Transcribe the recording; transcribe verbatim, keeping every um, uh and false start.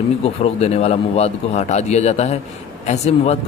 को फ़रोग़ देने वाला मवाद को हटा दिया जाता है। ऐसे मवाद।